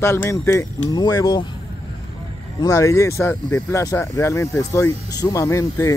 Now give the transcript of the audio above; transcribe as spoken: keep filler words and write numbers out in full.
Totalmente nuevo, una belleza de plaza. Realmente estoy sumamente